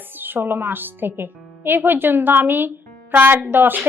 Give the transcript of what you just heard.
16 মাস থেকে এই পর্যন্ত আমি প্রায় 10।